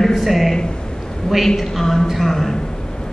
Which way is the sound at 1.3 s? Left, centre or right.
Centre.